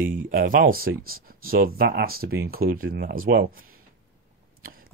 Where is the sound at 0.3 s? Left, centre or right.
Right.